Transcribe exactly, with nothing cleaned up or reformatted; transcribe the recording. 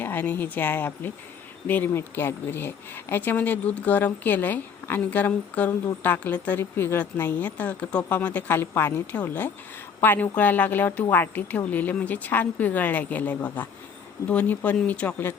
आणि ही जी आहे आपली डेअरीमेड कॅडबरी आहे. याच्यामध्ये दूध गरम केलं आहे आणि गरम करून दूध टाकलं तरी पिघळत नाही आहे. तर टोपामध्ये खाली पाणी ठेवलं आहे. पाणी उकळायला लागल्यावरती वाटी ठेवलेली, म्हणजे छान पिघळल्या गेलं आहे बघा. दोन्ही पण मी चॉकलेट.